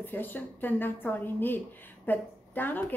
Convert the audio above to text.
Sufficient, then that's all you need. But that'll get